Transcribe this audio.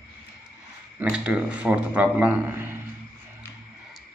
Next fourth problem.